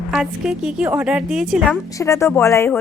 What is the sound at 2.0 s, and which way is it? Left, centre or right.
Speech, left.